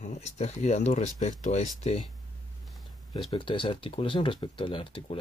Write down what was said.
Está girando respecto a esa articulación, respecto a la articulación.